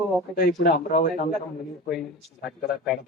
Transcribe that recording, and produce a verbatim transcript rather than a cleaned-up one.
ఒకటే ఇప్పుడు అమరావతి అంతా మునిగిపోయింది. అక్కడ.